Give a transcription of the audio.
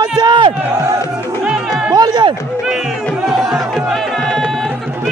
बोल गए।